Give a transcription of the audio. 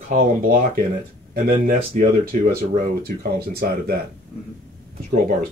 Column block in it, and then nest the other two as a row with two columns inside of that. Scroll bar was.